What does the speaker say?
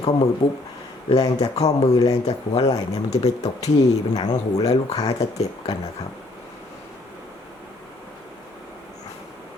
ข้อมือปุ๊บแรงจากข้อมือแรงจากหัวไหล่เนี่ยมันจะไปตกที่หนังหูและลูกค้าจะเจ็บกันนะครับ